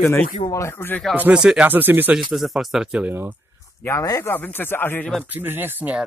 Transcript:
Pochyboval, jako, že kámo. Já jsem si myslel, že jsme se fakt ztratili, no. Já ne, jako já vím přece, a že jedeme přibližně směr.